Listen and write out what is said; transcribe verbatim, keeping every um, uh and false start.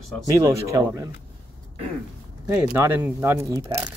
Milos Kelemen. Hey, not in not an E-pack.